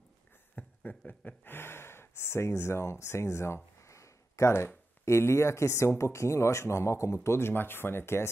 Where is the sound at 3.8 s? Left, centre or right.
Left.